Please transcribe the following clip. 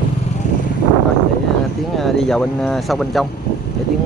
Rồi để Tiến đi vào bên sâu bên trong để Tiến.